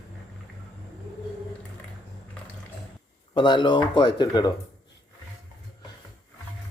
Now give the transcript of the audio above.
അപ്പോൾ നല്ലോണം കുഴച്ചെടുക്കട്ടോ.